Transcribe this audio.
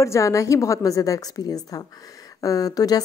जाना ही बहुत मज़ेदार एक्सपीरियंस था। तो जैसा।